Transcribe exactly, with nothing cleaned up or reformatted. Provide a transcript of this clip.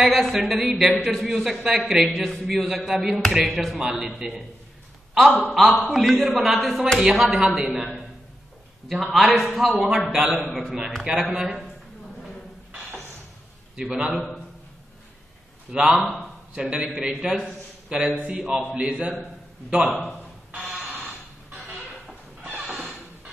आएगा, sundry debtors भी हो सकता है, क्रेडिटर्स भी हो सकता है। अभी हम क्रेडिटर्स मान लेते हैं। अब आपको लेजर बनाते समय यहां ध्यान देना है, जहां आरएस था वहां डॉलर रखना है। क्या रखना है जी, बना लो। Ram sundry creditors currency of ledger dollar.